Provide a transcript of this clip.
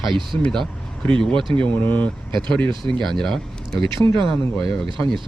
다 있습니다. 그리고 이거 같은 경우는 배터리를 쓰는 게 아니라 여기 충전하는 거예요. 여기 선이 있어.